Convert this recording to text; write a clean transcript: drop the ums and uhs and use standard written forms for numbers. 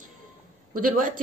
ودلوقتي.